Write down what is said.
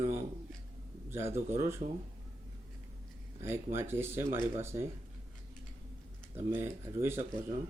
જાદુ કરું છું. આ એક માચીસ છે મારી પાસે, તમે જોઈ શકો છો.